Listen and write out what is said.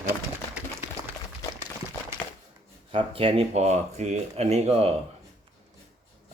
ครับ ครับแค่นี้พอคืออันนี้ก็